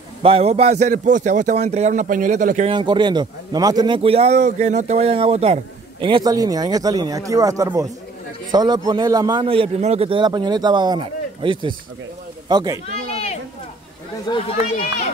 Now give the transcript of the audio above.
Vale, vos vas a hacer el poste, a vos te van a entregar una pañoleta a los que vengan corriendo. Nomás tener cuidado que no te vayan a botar. En esta línea, aquí va a estar vos. Solo poner la mano y el primero que te dé la pañoleta va a ganar. ¿Oíste? Ok. Ok.